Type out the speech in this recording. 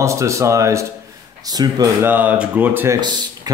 Monster-sized, super large Gore-Tex.